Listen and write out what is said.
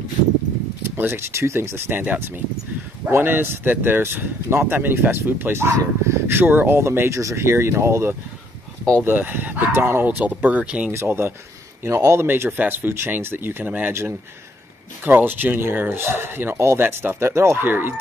Well, there's actually two things that stand out to me. One is that there's not that many fast food places here. Sure, all the majors are here, you know, all the McDonald's, all the Burger Kings, all the, you know, all the major fast food chains that you can imagine, Carl's Jr.'s, you know, all that stuff. They're all here.